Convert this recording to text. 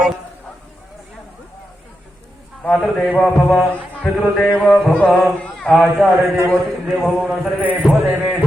मातृदेव भव, पितृदेव भव, आचार्य देव देव भव, सर्वे भव देवे.